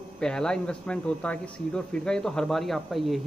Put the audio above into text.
पहला इन्वेस्टमेंट होता है कि सीड और फीड का, ये तो हर बार ही आपका ये ही।